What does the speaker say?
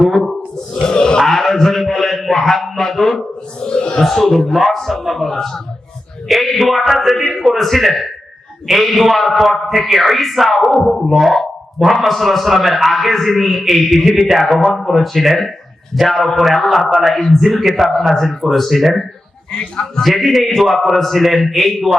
আর জোরে বলেন মুহাম্মাদুর রাসূলুল্লাহ সাল্লাল্লাহু আলাইহি ওয়াসাল্লাম। এই দোয়াটা যেদিন করেছিলেন, এই দোয়ার পর থেকে ঈসা রূহুল্লাহ মুহাম্মদ সাল্লাল্লাহু আলাইহি ওয়াসাল্লামের আগে যিনি এই পৃথিবীতে আগমন করেছিলেন, যার উপরে আল্লাহ তাআলা ইনজিল কিতাব নাযিল করেছিলেন, যেদিন এই দোয়া করেছিলেন, এই দোয়া।